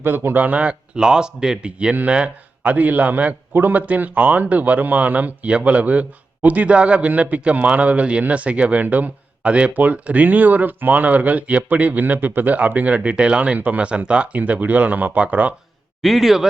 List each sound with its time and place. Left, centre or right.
0.0 s a man's voice: right
0.4 s a man's voice: right
16.0 s a man's voice: centre